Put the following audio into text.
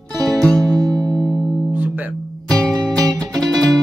Super.